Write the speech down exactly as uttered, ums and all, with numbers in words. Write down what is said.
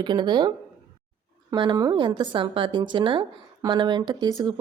మనము ఎంత సంపాదించినా మన వెంట తీసుకు.